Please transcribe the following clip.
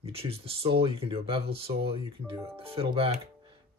You choose the sole, you can do a beveled sole, you can do the fiddleback.